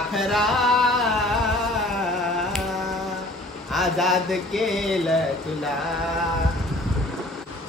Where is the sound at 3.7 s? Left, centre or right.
Centre.